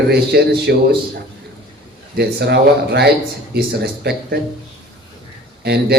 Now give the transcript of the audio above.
Declaration shows that Sarawak rights is respected and.